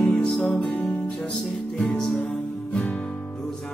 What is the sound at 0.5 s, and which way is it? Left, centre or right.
Music, centre.